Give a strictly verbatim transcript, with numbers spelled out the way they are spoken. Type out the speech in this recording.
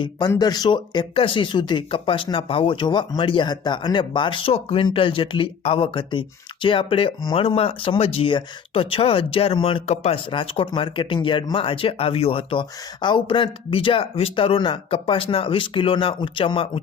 પંદરસો એકાસી સુધી કપાસના ભાવો જોવા મળ્યા હતા અને બારસો ક્વિન્ટલ જેટલી આવક હતી. જે આપણે મણમાં સમજીએ તો છ હજાર મણ કપાસ રાજકોટ માર્કેટિંગ યાર્ડમાં આજે આવ્યો હતો. આ ઉપરાંત બીજા વિસ્તારોના કપાસના વીસ કિલોના ઊંચામાં.